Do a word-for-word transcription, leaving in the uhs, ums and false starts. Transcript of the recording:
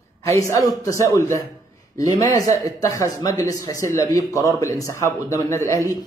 هيسالوا التساؤل ده: لماذا اتخذ مجلس حسين لبيب قرار بالانسحاب قدام النادي الأهلي؟